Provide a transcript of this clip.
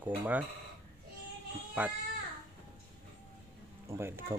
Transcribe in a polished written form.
4.